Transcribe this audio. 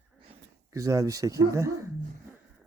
Güzel bir şekilde.